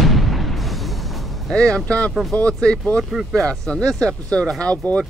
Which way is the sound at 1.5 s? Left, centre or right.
Centre.